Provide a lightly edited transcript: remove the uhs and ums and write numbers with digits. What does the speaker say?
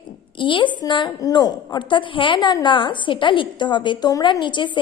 Yes না no, অর্থাৎ হ্যাঁ না না, সেটা লিখতে হবে। তোমরা নিচে।